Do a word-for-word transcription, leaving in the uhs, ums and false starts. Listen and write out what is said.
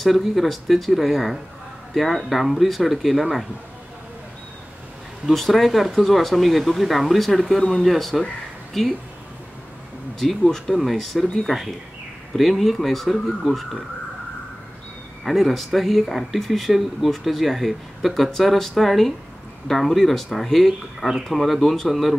नैसर्गिक रस्त्याची रया त्या डांबरी सडकेला नाही. दुसरा एक अर्थ जो असा मी घेतो की डांबरी सडकेवर म्हणजे असं की जी गोष्ट नैसर्गिक आहे, प्रेम ही एक नैसर्गिक गोष्ट आहे आणि रस्ता ही एक आर्टिफिशियल गोष्ट जी आहे, तर कच्चा रस्ता आणि डांबरी रस्ता हे एक अर्थ मला दोन संदर्भ.